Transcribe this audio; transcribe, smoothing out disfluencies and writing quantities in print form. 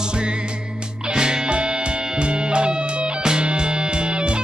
Sea.